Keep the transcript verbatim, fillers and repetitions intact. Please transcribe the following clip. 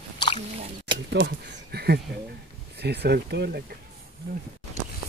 Soltó. Se soltó la...